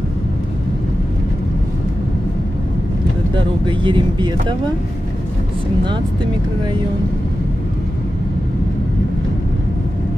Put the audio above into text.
Это дорога Еримбетова, 17-й микрорайон.